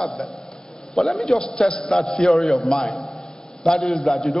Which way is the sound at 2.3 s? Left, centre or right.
Centre.